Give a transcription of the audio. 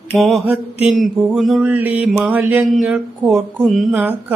മോഹത്തിൻ പൂനുള്ളി മാല്യങ്ങൾ കോർക്കുന്ന.